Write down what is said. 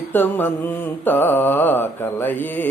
జీవితమంతా కలయే.